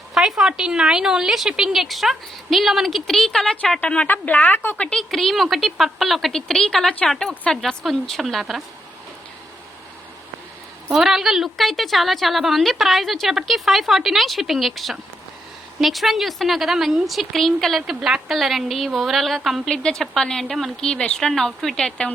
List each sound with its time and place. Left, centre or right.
0.1 s a woman's voice: centre
4.0 s a woman's voice: left
4.8 s a woman's voice: centre
5.1 s a woman's voice: centre
10.9 s a woman's voice: centre
17.8 s a woman's voice: centre
19.6 s a woman's voice: centre
20.9 s a woman's voice: centre